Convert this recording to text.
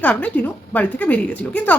কারণে টিনু বাড়ি থেকে বেরিয়ে গেছিল। কিন্তু